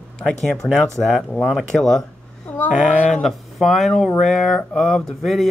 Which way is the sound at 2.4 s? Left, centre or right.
Left.